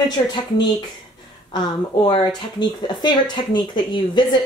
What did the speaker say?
Signature technique or a favorite technique that you visit.